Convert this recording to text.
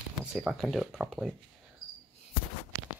I'll see if I can do it properly.